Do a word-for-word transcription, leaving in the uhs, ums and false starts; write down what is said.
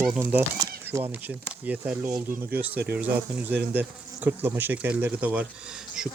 Onun da şu an için yeterli olduğunu gösteriyor. Zaten üzerinde kırtlama şekerleri de var. Şu